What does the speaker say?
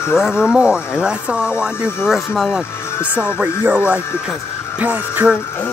Forevermore. And that's all I want to do for the rest of my life, is celebrate your life, because past, current, and